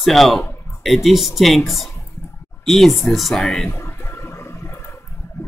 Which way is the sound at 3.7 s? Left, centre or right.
Left.